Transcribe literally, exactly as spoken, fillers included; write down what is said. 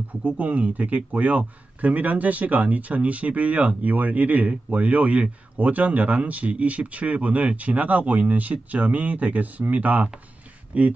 구구공이 되겠고요. 금일 현재 시간 이천이십일 년 이월 일일 월요일 오전 열한 시 이십칠 분을 지나가고 있는 시점이 되겠습니다. 이